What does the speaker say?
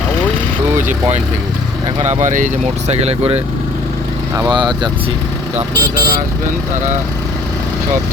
ওই যে পয়েন্ট থেকে এখন আবার এই যে মোটরসাইকেলে করে আবার যাচ্ছি। তো আপনারা যারা আসবেন তারা সব।